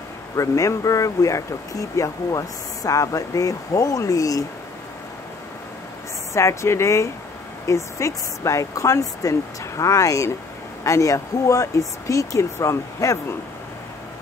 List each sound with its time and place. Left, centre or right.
0.4 s speech: left
6.3 s speech: left